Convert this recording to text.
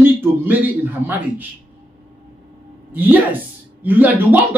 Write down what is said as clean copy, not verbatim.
To Mary in her marriage. Yes, you are the one.